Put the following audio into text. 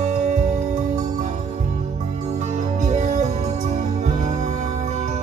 Bear it in mind.